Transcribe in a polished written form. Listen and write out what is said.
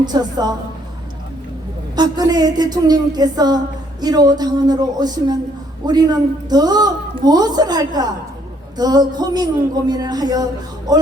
뭉쳐서 박근혜 대통령께서 1호 당원으로 오시면 우리는 더 무엇을 할까 더 고민을 하여.